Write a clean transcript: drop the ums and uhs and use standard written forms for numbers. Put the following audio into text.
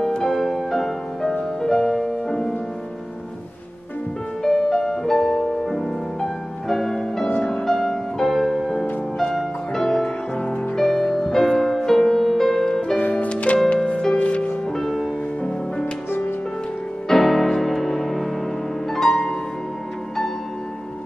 Stop. It's recording. What the hell do you think you're doing? Back off. Okay, switch it.